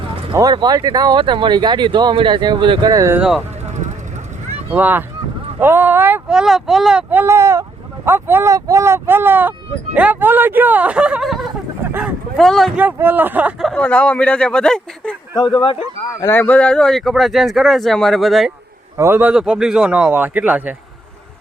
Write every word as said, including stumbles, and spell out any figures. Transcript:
અમારે પાર્ટી ના હોતે મળી ગાડી ધોવા મળ્યા છે, એવું બધું કરે છે. જો, વાહ, ઓય પોલો પોલો પોલો, આ પોલો પોલો પોલો, એ પોલો ગયો, પોલો ગયો, પોલો. તો નાવા મળ્યા છે બધા ધબધબાટે. અને આ બધા જો હજી કપડાં ચેન્જ કરે છે અમારે બધા. હોલ બાજુ પબ્લિક જો નવા વાળા કેટલા છે.